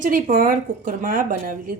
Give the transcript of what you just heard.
ખીચડી પણ કુકરમાં બનાવી લીધી.